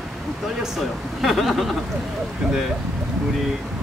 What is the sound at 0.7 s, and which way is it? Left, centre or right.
Speech, centre.